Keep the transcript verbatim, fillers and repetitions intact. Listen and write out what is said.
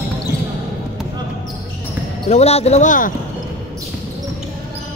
Dalawa na, dalawa.